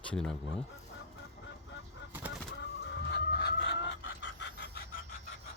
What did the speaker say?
킨이라고.